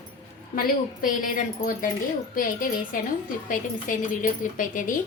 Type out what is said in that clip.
మళ్ళీ ఉప్పు వేయలేదనుకోవద్దండి, ఉప్పు అయితే వేసాను. క్లిప్ అయితే మిస్ అయింది, వీడియో క్లిప్ అయితే.